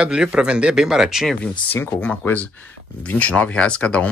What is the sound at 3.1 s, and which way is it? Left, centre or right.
Speech, left.